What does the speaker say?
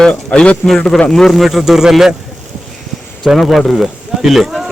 50 metre, 100 metre ದೂರದಲ್ಲೇ China border ಇದೆ ಇಲ್ಲಿ.